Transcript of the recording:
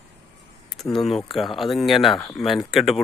തിന്ന് നോക്കുക. അതിങ്ങനെ മെനക്കെട്ട്.